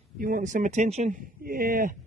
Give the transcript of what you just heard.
You want some attention? Yeah.